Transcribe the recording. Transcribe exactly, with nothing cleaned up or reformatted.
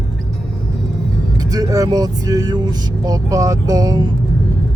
Gdy emocje już opadną.